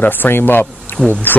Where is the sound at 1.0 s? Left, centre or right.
Left.